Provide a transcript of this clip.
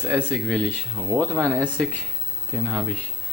Essig will ich Rotweinessig, den habe ich.